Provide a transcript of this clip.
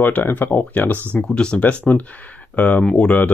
Leute einfach auch, ja, das ist ein gutes Investment oder.